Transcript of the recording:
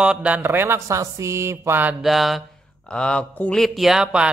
Dan relaksasi pada kulit ya.